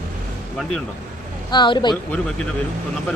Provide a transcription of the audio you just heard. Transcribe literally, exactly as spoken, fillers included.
വണ്ടിയുണ്ടോ? ആ, ഒരു ബൈക്ക്. ഒരു- ഒരു ബൈക്കിന്റെ പേരും നമ്പർ.